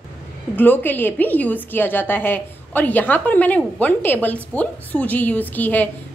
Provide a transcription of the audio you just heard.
Glow के लिए भी यूज़ किया जाता है। और यहाँ पर मैंने 1 टेबलस्पून सूजी यूज़ की है।